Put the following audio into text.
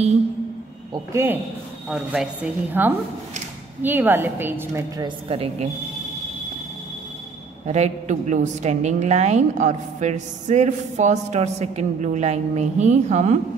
Okay, और वैसे ही हम ये वाले पेज में ट्रेस करेंगे, red to blue standing line, और फिर सिर्फ फर्स्ट और second blue line में ही हम।